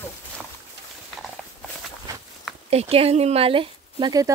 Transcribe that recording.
Es que animales, más que todo.